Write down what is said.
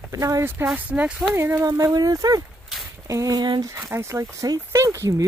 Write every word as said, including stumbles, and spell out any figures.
But now I just passed the next one and I'm on my way to the third. And I just like to say thank you,